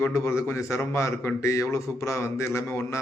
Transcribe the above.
கொண்டு போகிறது கொஞ்சம் சிரமமாக இருக்குன்ட்டு எவ்வளோ சூப்பராக வந்து எல்லாமே ஒன்றா.